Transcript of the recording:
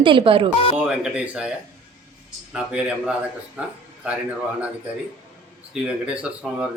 తెలిపారు. ఓ వెంకటేశాయ. నా పేరు ఎం రాధాకృష్ణ, కార్యనిర్వహణాధికారి, శ్రీ వెంకటేశ్వర స్వామివారి.